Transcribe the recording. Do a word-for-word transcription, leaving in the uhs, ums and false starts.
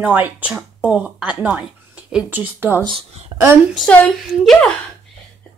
Night or at night. It just does. Um, so yeah.